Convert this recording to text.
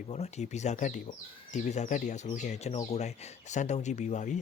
ပေါ့နော်ဒီ Visa card တွေပေါ့။ဒီ Visa card တွေကဆိုလို့ရှိရင်ကျွန်တော်ကိုယ်တိုင်စမ်းသုံးကြည့်ပြီးပါပြီ။